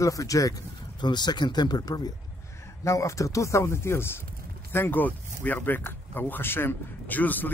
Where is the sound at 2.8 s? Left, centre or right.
Left.